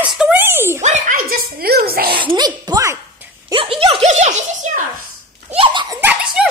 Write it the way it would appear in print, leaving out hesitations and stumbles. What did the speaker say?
Three. What did I just lose it? Snake bite. Yeah, yours, yours, yours. This is yours. Yeah, that is yours.